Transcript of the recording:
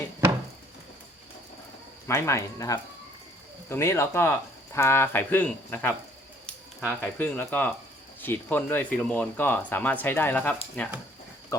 ไม้ใหม่นะครับ ตรงนี้เราก็ทาไข่ผึ้งนะครับ ทาไข่ผึ้งแล้วก็ฉีดพ่นด้วยฟีโรโมนก็สามารถใช้ได้แล้วครับเนี่ย